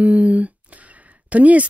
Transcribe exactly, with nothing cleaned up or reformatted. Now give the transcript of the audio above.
To nie jest